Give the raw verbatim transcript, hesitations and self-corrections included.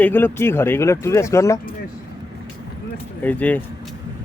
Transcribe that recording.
এগুলো কি ঘর? এগুলো টুরিস্ট ঘর না? এই যে।